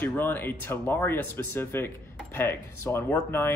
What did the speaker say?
Run a Talaria specific peg. So on Warp 9,